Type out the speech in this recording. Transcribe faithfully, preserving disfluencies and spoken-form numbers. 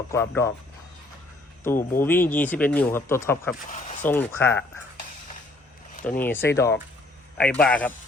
ประกอบดอก ตู้โบวี่ยี่สิบเอ็ดนิ้วครับ ตัวท็อปครับส่งลูกค้า ตัวนี้ใส่ดอกไอบาครับ